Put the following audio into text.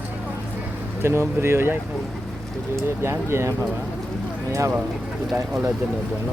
ကျွန်တော်ဗီဒီယိုရိုက်ခိုင်းဗီဒီယိုလေးပြန်ပြင်ရမှာပါမရပါဘူးဒီတိုင်း original ပြန်တော့။